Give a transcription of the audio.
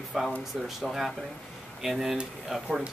Filings that are still happening. And then, according to